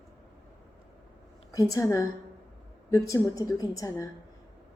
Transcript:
괜찮아. 높지 못해도 괜찮아.